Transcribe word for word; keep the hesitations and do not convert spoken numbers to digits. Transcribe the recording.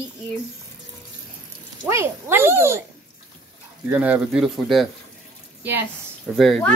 Eat you. Wait, let me do it. You're gonna have a beautiful death. Yes. A very beautiful.